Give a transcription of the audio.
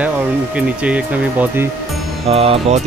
और उनके नीचे ही एकदम ही बहुत ही।